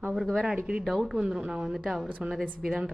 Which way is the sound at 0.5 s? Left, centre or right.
Right.